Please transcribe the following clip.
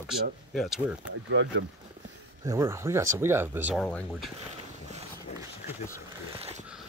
Yep. Yeah, it's weird. I drugged them. Yeah, we got a bizarre language. Look at this up here.